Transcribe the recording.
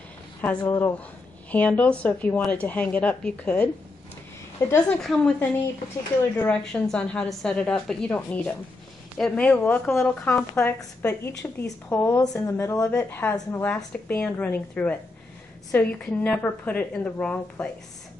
Has a little handle, so if you wanted to hang it up, you could. It doesn't come with any particular directions on how to set it up, but you don't need them. It may look a little complex, but each of these poles in the middle of it has an elastic band running through it, so you can never put it in the wrong place.